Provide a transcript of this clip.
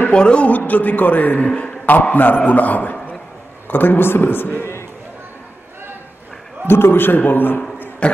পরেও হুজ্জতি করেন, আপনার গুনাহ হবে। কথা কি বুঝতে পেরেছেন? দুটো বিষয় বললাম।